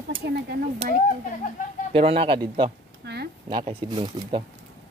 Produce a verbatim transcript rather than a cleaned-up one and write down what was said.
Pa siya nag-ano, balik ko gani. Pero naka dito. Ha? Naka seedlings dito.